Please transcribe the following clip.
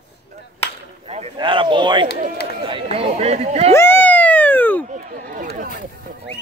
Atta boy. Go, baby, go! Woo!